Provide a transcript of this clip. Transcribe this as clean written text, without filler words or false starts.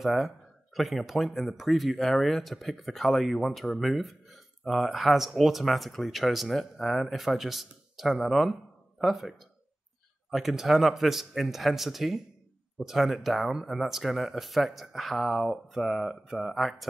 There, clicking a point in the preview area to pick the color you want to remove, has automatically chosen it, and if I just turn that on, perfect. I can turn up this intensity or turn it down, and that's going to affect how the actor